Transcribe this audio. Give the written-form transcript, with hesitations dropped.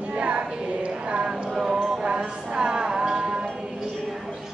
Puññakkhettaṃ lokassāti.